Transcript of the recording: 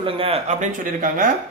சொல்லுங்க அப்படின்னு சொல்லியிருக்காங்க.